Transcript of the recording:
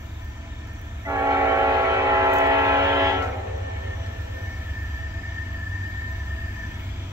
(no speech)